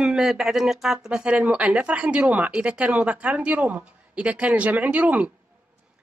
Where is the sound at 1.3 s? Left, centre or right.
Right.